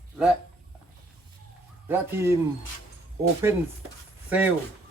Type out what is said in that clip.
และทีม Open Cell.